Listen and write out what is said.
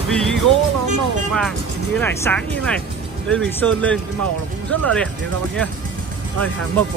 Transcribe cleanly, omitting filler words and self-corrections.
Vì gỗ nó màu vàng như thế này, sáng như thế này, nên mình sơn lên cái màu nó cũng rất là đẹp nha các bác nhé. Đây, hàng mộc.